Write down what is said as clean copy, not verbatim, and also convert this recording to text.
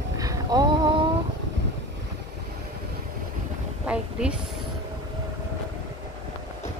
Oh, like this.